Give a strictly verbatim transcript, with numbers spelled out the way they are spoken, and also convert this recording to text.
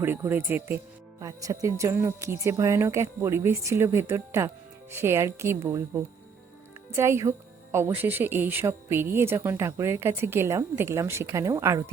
ঘুরে ঘুরে যেতে। বাচ্চাদের জন্য কী যে ভয়ানক এক পরিবেশ ছিল ভেতরটা, সে আর কি বলবো। যাই হোক, অবশেষে এই সব পেরিয়ে যখন ঠাকুরের কাছে গেলাম, দেখলাম সেখানেও আরতি।